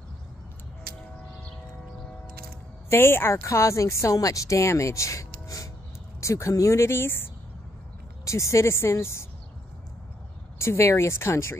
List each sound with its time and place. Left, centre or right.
2.9 s speech: left
8.3 s speech: left
10.6 s speech: left